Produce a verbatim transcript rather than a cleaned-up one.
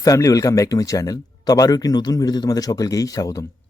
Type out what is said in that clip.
Family, welcome back to my channel. তো আবারও একটি নতুন ভিডিওতে তোমাদের সকলকেই স্বাগতম।